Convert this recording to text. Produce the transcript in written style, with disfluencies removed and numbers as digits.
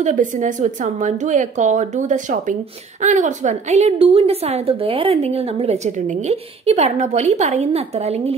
The business with someone, do a call, do the shopping, അങ്ങനെ കുറച്ച് പറഞ്ഞു. അതിൽ ഡൂവിന്റെ സ്ഥാനത്ത് വേറെ എന്തെങ്കിലും നമ്മൾ വെച്ചിട്ടുണ്ടെങ്കിൽ ഈ പറഞ്ഞ പോലെ ഈ പറയുന്ന അത്ര അല്ലെങ്കിൽ.